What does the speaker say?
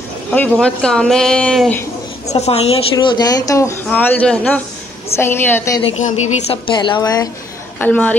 अभी बहुत काम है, सफाइयाँ शुरू हो जाएं तो हाल जो है ना सही नहीं रहता है। देखें अभी भी सब फैला हुआ है, अलमारी।